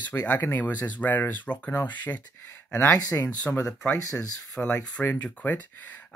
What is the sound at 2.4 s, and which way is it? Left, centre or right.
Speech, left.